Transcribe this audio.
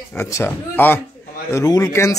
अच्छा, rule can.